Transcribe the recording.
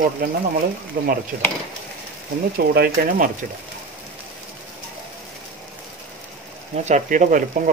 സ്പോട്ടിൽ തന്നെ നമ്മൾ ഇത് മറിച്ചിടാം. ഒന്ന് ചൂടായി കഴിഞ്ഞാൽ മറിച്ചിടാം. ഞാൻ ചട്ടിയുടെ വലുപ്പം.